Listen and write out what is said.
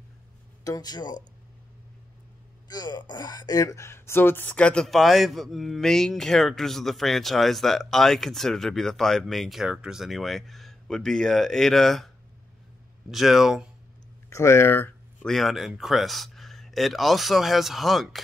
Don't you? So it's got the five main characters of the franchise that I consider to be the five main characters anyway. Would be Ada, Jill, Claire, Leon, and Chris. It also has Hunk.